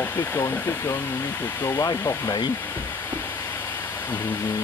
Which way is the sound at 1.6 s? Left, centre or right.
Left.